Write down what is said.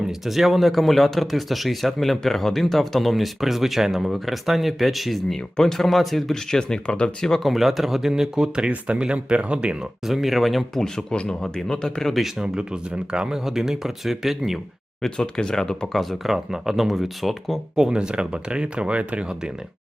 Заявлений акумулятор 360 мАч та автономність при звичайному використанні 5-6 днів. По інформації від більш чесних продавців, акумулятор годиннику 300 мАч. З вимірюванням пульсу кожну годину та періодичними Bluetooth дзвінками годинник працює 5 днів. Відсотки заряду показує кратно 1%, повний заряд батареї триває 3 години.